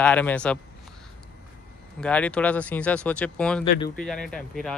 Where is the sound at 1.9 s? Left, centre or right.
Centre.